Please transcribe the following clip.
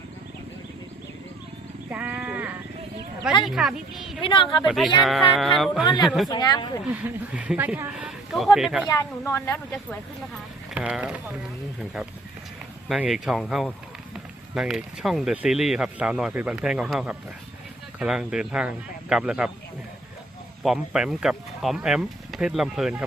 จ้า สวัสดีค่ะพี่พี่ พี่น้องคะเป็นพยานค่ะถ้าหนูนอนแล้วหนูสีงามขึ้น ไปค่ะ ทุกคนเป็นพยานหนูนอนแล้วหนูจะสวยขึ้นนะคะ ครับครับ นางเอกช่องเฮ้านางเอกช่องเดอะซีรีส์ครับสาวน้อยเพชรบันแพงของเฮ้าครับกำลังเดินทางกลับแล้วครับ ป๋อมแปมกับอ๋อมแอมเพชรลำเพลินครับ